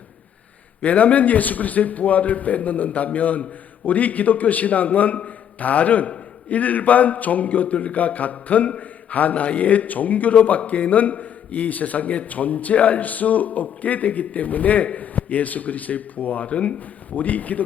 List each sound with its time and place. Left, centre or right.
0.8 s a man's voice: left